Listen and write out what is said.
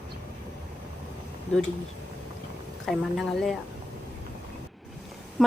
ดูดี ไขมันทั้งนั้นเลยอะ